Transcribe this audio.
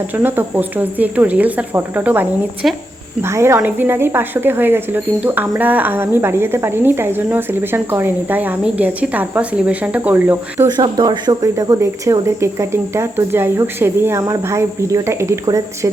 জন্য তো post toast দিয়ে একটু রিলস আর ফটো টটো বানিয়ে নিচ্ছে। ভাইয়ের অনেক দিন আগেই 500K হয়ে গেছিলো, কিন্তু আমি বাড়ি যেতে পারিনি, তাই জন্য সেলিব্রেশন করেনি, তাই আমি গেছি, তারপর সেলিব্রেশনটা করলো। তো সব দর্শক এই দেখো দেখছে ওদের কেক কাটিংটা। তো যাই হোক, সেদিন আমার ভাই ভিডিওটা এডিট করে সে।